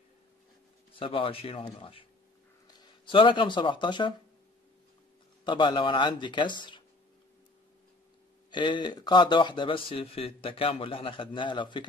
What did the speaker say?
27 1 من 10. سؤال رقم 17، طبعا لو أنا عندي كسر، قاعدة واحدة بس في التكامل اللي إحنا خدناها، لو في.